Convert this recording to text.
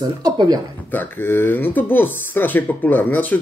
Opowiadaj. Tak, no to było strasznie popularne. Znaczy,